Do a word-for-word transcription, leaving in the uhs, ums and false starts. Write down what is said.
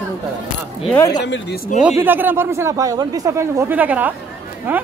OP దగ్గర ఏం permission అబ్బా? ఎవరిని డిస్టర్బ్ ఓపీ దగ్గర?